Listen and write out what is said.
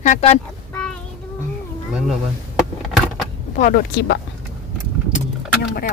หักก่อน เบิ่งลูกเบิ่ง พอโดดคลิปอ่ะ ยังบ่ได้